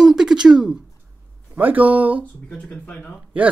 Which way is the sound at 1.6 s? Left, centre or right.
Right.